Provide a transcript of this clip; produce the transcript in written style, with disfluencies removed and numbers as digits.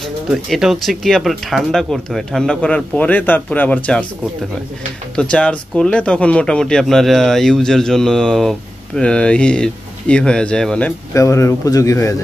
তো এটা হচ্ছে কি আপনার ঠান্ডা করতে হয়, ঠান্ডা করার পরে তারপরে আবার চার্জ করতে হয়। তো চার্জ করলে তখন মোটামুটি আপনার ইউজের জন্য হয়ে যায়, মানে ব্যবহারের উপযোগী হয়ে যায়।